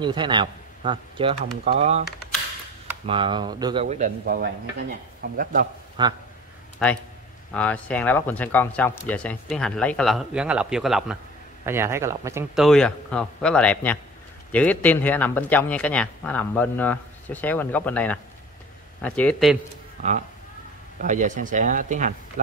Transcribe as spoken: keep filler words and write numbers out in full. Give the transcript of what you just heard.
Như thế nào ha, chứ không có mà đưa ra quyết định vội vàng nha cả nhà, không gấp đâu ha. Đây, à, Sang đã bắt bình xăng con xong, giờ Sang tiến hành lấy cái lọc, gắn cái lọc vô cái lọc nè. Cả nhà thấy cái lọc nó trắng tươi à, không, rất là đẹp nha. Chữ Stihl thì nó nằm bên trong nha cả nhà, nó nằm bên uh, xéo xéo bên góc bên đây nè, à, chữ Stihl đó. Rồi giờ Sang sẽ tiến hành.